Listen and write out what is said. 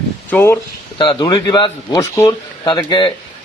চোর, তারা দুর্নীতিবাজ, ঘুষখোর, তাদেরকে।